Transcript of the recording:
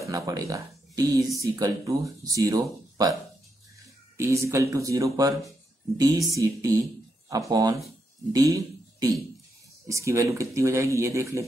रखना पड़ेगा। T is equal to 0 पर, t is equal to 0 पर dCT upon dt, इसकी वैल्यू कितनी हो जाएगी ये देख लेते।